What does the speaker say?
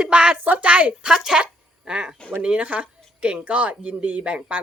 บาทสนใจทักแชท วันนี้นะคะ เก่งก็ยินดีแบ่งปัน